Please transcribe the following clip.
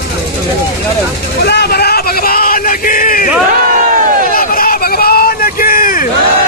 भगवान की। भगवान की।